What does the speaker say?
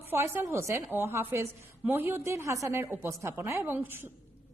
ফয়সাল হোসেন ও হাফেজ মহিউদ্দিন হাসানের উপস্থাপনায় এবং।